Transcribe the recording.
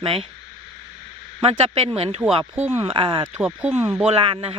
ไหม มันจะเป็นเหมือนถั่วพุ่มโบราณนะคะ